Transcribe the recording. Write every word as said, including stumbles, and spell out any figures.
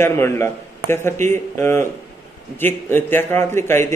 मांडला. त्यासाठी जे त्या काळातले कायदे.